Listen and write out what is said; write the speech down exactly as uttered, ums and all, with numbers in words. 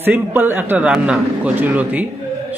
Simple একটা রান্না কচুরলতি।